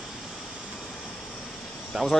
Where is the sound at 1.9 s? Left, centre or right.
Centre.